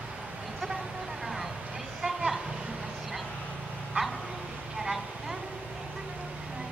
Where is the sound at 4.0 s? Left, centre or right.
Right.